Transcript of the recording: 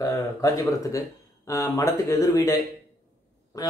காஞ்சிபுரத்துக்கு. மடத்துக்கு எதிர் வீடே.